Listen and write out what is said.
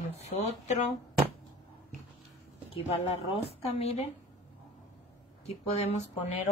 Otro. Aquí va la rosca, miren. Aquí podemos poner.